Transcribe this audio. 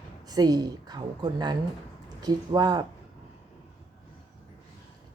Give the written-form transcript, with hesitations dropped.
4 เขาคนนั้นคิดว่า